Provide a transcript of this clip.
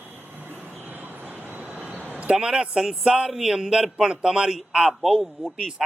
તમારા સંસારની અંદર પણ તમારી આ બહુ મોટી.